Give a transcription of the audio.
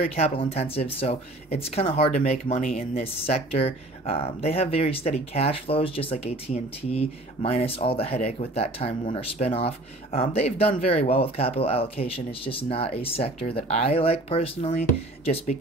Capital intensive, so it's kind of hard to make money in this sector. They have very steady cash flows, just like AT&T, minus all the headache with that Time Warner spinoff. They've done very well with capital allocation. It's just not a sector that I like personally, just